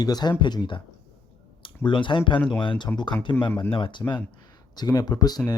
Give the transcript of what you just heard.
리그 4연패 중이다. 물론 4연패하는 동안 전부 강팀만 만나왔지만 지금의 볼프스는